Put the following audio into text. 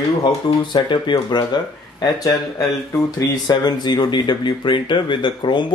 You how to set up your Brother HLL2370DW printer with the Chromebook.